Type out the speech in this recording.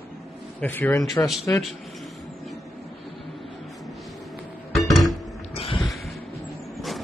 If you're interested.